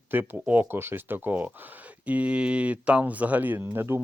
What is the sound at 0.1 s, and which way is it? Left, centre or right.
Speech, right.